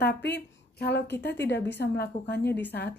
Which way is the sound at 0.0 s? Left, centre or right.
Left.